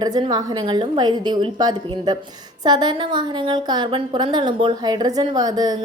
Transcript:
Hydrogen വാഹനങ്ങളിലും വൈദ്യുതി ഉൽപ്പാദിപ്പിക്കുന്നത്. സാധാരണ വാഹനങ്ങൾ കാർബൺ പുറന്തള്ളുമ്പോൾ ഹൈഡ്രജൻ വാതകങ്ങൾ.